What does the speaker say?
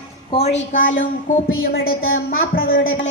കോഴിക്കാലും കൂപ്പിയുമെടുത്ത് മാപ്രകളുടെ.